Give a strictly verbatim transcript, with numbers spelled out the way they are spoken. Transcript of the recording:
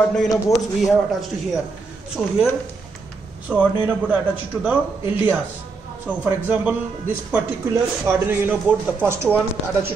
Arduino Uno boards we have attached here. So here, so Arduino Uno board attached to the L D Rs. So for example, this particular Arduino Uno board, the first one attached.